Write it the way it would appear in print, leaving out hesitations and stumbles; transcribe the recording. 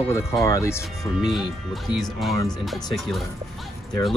Over the car, at least for me, with these arms in particular, they're a